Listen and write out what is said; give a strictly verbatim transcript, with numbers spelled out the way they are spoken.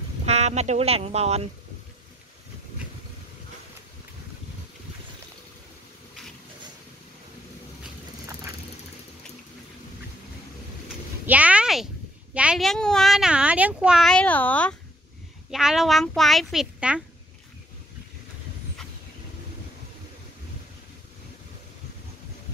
พามาดูแหล่งบอน ยาย ยายเลี้ยงงัวเหรอเลี้ยงควายเหรอ ยายระวังควายฟิดนะ